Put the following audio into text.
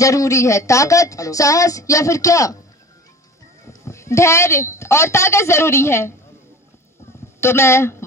जरूरी है? ताकत, साहस या फिर क्या? धैर्य और ताकत जरूरी है। तो मैं।